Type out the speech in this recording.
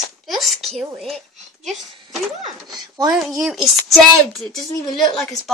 Just kill it. Just do that. Why don't you? It's dead. It doesn't even look like a spider.